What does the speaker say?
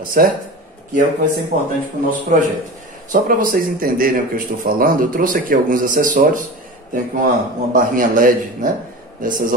Tá certo? Que é o que vai ser importante para o nosso projeto. Só para vocês entenderem o que eu estou falando, eu trouxe aqui alguns acessórios. Tem aqui uma barrinha LED, né? Dessas.